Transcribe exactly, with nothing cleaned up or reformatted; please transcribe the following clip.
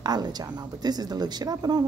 I'll let y'all know. But this is the look. Should I put on